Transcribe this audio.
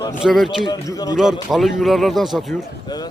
Bu seferki yular, kalın yularlardan satıyor. Evet.